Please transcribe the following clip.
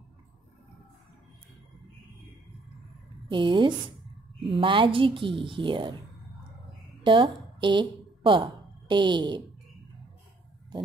Is magic E here. T A P, tape. The